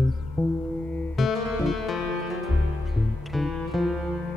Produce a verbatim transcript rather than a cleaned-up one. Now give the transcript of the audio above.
(no speech)